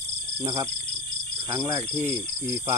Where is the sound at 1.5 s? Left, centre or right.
Right.